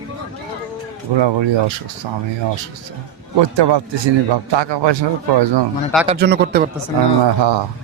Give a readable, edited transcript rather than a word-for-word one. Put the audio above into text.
ঘোরাঘুরি অসুস্থ, আমি অসুস্থ, করতে পারতেছি না বাপ, টাকা পয়সার প্রয়োজন। মানে টাকার জন্য করতে পারতেছেন না? হ্যাঁ।